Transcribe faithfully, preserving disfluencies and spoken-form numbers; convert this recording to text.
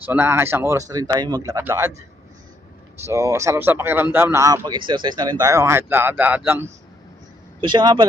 So nakakaisang oras na rin tayo maglakad-lakad. So sarap sa pakiramdam, nakakapag-exercise na rin tayo kahit lakad-lakad lang. So siya nga pala.